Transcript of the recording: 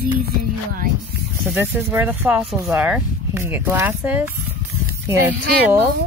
So this is where the fossils are. You can get glasses, you get a tool.